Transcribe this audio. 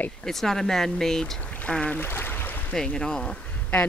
It's not a man-made thing at all.